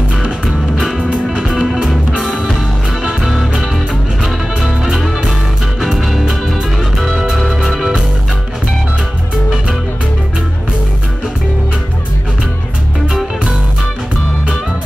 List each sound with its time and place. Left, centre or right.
0.9 s music: centre
1.5 s music: centre
4.2 s music: centre